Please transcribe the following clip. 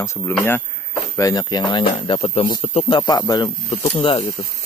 Sebelumnya banyak yang nanya, dapat bambu petuk nggak Pak? Bambu petuk nggak gitu.